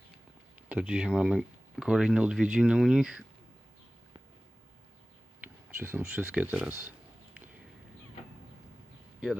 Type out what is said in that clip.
To dzisiaj mamy kolejne odwiedziny u nich. Czy są wszystkie teraz?